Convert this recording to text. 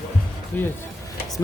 Стоять.